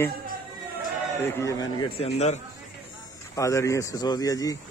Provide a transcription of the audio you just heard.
देखिए main gate से अंदर आदरणीय सिसोदिया जी।